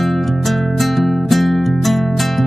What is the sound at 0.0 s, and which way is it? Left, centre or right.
Music, centre.